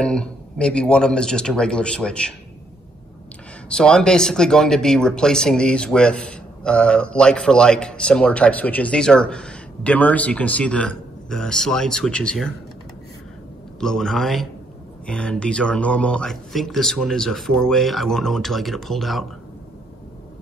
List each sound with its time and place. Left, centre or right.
0.0 s speech: centre
3.6 s speech: centre
13.7 s speech: centre